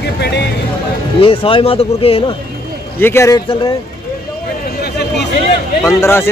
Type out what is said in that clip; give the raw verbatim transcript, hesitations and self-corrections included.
ये सवाई माधोपुर के है ना, ये क्या रेट चल रहे हैं? पंद्रह से।